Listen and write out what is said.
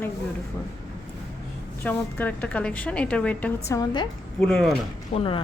অনেক বিউটিফুল, চমৎকার একটা কালেকশন। এটার ওয়েটটা হচ্ছে আমাদের 15 আনা। 15।